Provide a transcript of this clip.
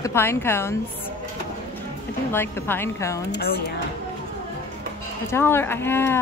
The pine cones. I do like the pine cones. Oh, yeah. $1.